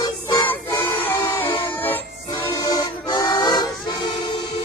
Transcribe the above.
Земле, син Божий.